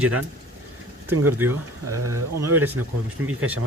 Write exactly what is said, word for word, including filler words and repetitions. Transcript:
İnceden tıngır diyor. Ee, onu öylesine koymuştum ilk aşama.